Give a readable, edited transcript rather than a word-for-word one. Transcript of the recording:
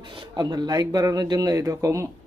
আপনার লাইক বাড়ানোর জন্য এরকম।